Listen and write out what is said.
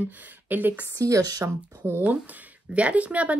Elixier Shampoo. Werde ich mir aber